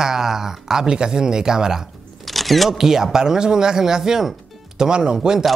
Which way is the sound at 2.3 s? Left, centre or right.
Centre.